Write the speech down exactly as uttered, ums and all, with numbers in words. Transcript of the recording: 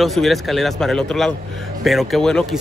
Subir escaleras para el otro lado. Pero qué bueno que